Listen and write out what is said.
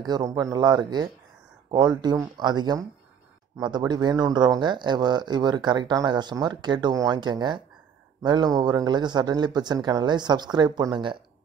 ரொம்ப நல்லா இருக்குது, குவாலிட்டியும் அதிகம். மற்றபடி வேணுன்றவங்க இவர் கரெக்டான கஸ்டமர், கேட்டு வாங்கிக்கோங்க. மேலும் விவரங்களுக்கு suddenly pets and கென்னலை subscribe பண்ணுங்கள்.